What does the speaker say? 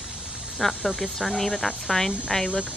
It's not focused on me, but that's fine. I look